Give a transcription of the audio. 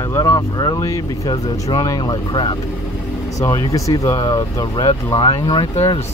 I let off early because it's running like crap. So you can see the red line right there.